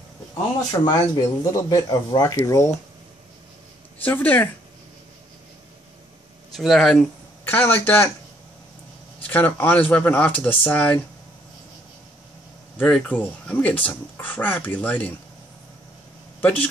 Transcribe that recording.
It almost reminds me a little bit of Roccy Roll. He's over there. He's over there hiding. Kind of like that. He's kind of on his weapon off to the side. Very cool. I'm getting some crappy lighting. But just